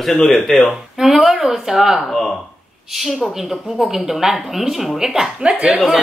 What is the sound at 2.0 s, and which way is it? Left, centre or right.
Speech, centre.